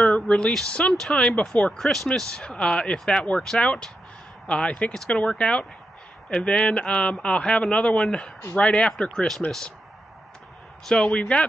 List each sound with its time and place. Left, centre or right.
0.0 s a sound: centre
0.7 s a man's voice: centre
1.8 s a man's voice: centre
10.9 s a man's voice: centre